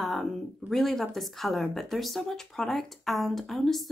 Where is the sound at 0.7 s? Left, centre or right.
Centre.